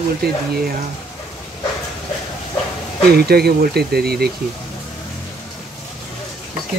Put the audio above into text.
Voltage दिए यहाँ, ये हीटर के वोल्टेज दे दिए। देखिए इसके।